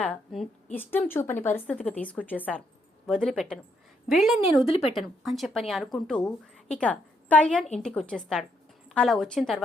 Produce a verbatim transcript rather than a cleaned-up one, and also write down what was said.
ఇష్టం చూపని పరిస్థితికి తీసుకొచ్చేశారు. వదిలిపెట్టను వీళ్ళని, నేను వదిలిపెట్టను అని చెప్పని అనుకుంటూ ఇక కళ్యాణ్ ఇంటికి వచ్చేస్తాడు. అలా వచ్చిన తర్వాత.